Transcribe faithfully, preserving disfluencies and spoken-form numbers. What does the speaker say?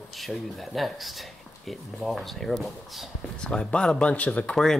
I'll show you that next. It involves air bubbles. So I bought a bunch of aquarium